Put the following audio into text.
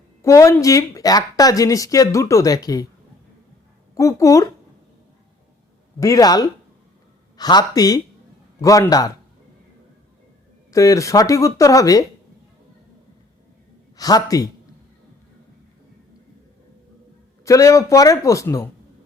কোন জীব একটা জিনিসকে দুটো দেখে? কুকুর, বিড়াল, হাতি, গন্ডার। তো এর সঠিক উত্তর হবে হাতি। চলে যাব পরের প্রশ্ন।